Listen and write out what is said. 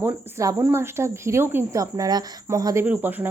শ্রাবণ মাসটা ঘিরেও কিন্তু আপনারা মহাদেবের উপাসনা।